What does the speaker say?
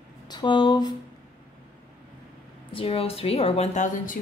1203 or 1,200.